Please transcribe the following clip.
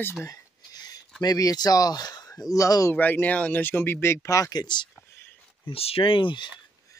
But maybe it's all low right now and there's going to be big pockets and streams.